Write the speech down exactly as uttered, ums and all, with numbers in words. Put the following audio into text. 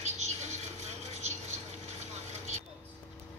Chica's scope, bro. Where's Chica's scope? Come on, bro.